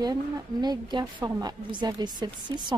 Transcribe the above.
Méga format. Vous avez celle-ci,